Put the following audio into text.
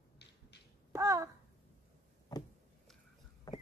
آخ.